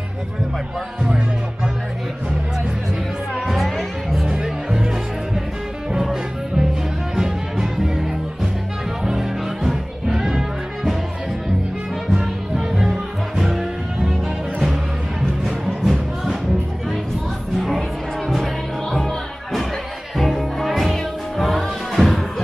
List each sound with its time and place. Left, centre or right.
1.0 s music: centre
3.3 s music: centre
7.2 s music: centre
12.1 s music: centre
15.4 s music: centre
17.6 s music: centre